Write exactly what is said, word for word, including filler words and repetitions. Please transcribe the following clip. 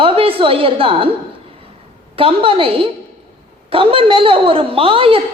வ.வே.சு ஐயர் தான் கம்பனை, கம்பன் மேல ஒரு மாய.